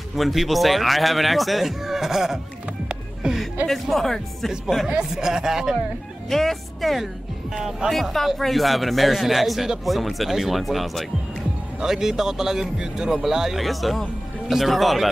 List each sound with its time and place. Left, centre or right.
0.1 s speech: centre
3.2 s music: centre
3.6 s speech: centre
4.8 s speech: centre
6.2 s speech: centre
7.9 s speech: centre